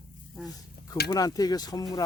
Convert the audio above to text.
그분한테 이게 선물.